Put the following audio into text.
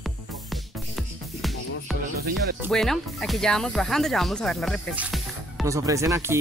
Bueno, aquí ya vamos bajando, ya vamos a ver la represa. Nos ofrecen aquí.